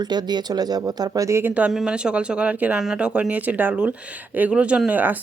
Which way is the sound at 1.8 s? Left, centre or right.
Centre.